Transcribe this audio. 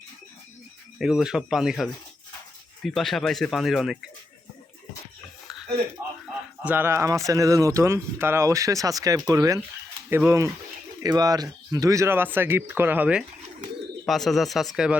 এগুলো সব পানি খাবে, পিপাসা পাইছে পানির অনেক। যারা আমার চ্যানেলে নতুন তারা অবশ্যই সাবস্ক্রাইব করবেন এবং এবার দুই জোড়া বাচ্চা গিফট করা হবে 5000 সাবস্ক্রাইবার।